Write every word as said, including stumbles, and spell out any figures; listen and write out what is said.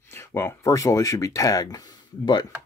Well, first of all, they should be tagged, but